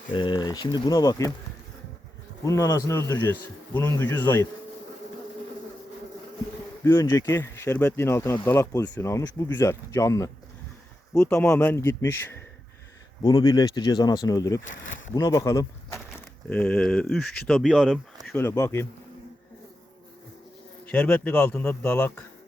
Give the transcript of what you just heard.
Şimdi buna bakayım. Bunun anasını öldüreceğiz. Bunun gücü zayıf. Bir önceki şerbetliğin altına dalak pozisyonu almış. Bu güzel, canlı. Bu tamamen gitmiş. Bunu birleştireceğiz anasını öldürüp. Buna bakalım. 3 çıta bir arım. Şöyle bakayım. Şerbetlik altında dalak.